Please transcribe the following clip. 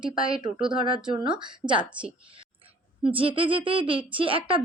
পায়ে টোটো ধরার জন্য যাচ্ছি। যেতে যেতেই দেখছি একটা।